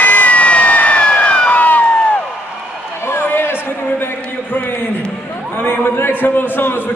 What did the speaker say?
Oh yes, good to be back in Ukraine. I mean, with the next couple of songs, we're